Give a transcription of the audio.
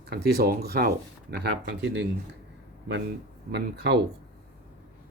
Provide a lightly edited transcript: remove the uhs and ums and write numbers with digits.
ครั้งที่ 2 ก็เข้านะครับ ครั้งที่ 1มันเข้า